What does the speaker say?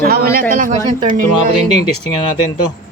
Ah, wala talaga siyang tornilyo. Ito mga kabutingting, testingan natin to.